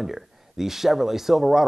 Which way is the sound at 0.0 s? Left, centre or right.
Centre.